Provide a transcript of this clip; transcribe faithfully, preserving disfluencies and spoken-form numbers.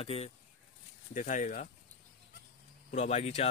के दिखाएगा पूरा बागीचा।